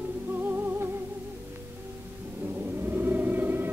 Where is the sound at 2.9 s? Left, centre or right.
Right.